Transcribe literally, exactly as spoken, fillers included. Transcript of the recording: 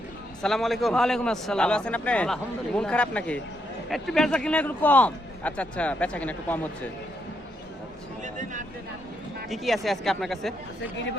আসসালামু আলাইকুম। ওয়ালাইকুম আসসালাম। ভালো আছেন আপনি? আলহামদুলিল্লাহ। মন খারাপ নাকি? একটু বেচা কিনা একটু কম। আচ্ছা আচ্ছা, বেচা কিনা একটু কম হচ্ছে। আচ্ছা, কি কি আছে আজকে আপনার কাছে? আছে।